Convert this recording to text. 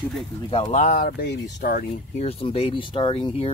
Too big because we got a lot of babies starting. Here's some babies starting here.